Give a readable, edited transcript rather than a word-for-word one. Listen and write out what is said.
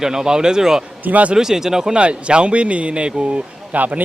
တော့နော်ဘာလို့လဲဆိုတော့ဒီမှာဆိုလို့ရှိရင်ကျွန်တော်ခုနရောင်းပေးနေနေကိုဒါဘယ်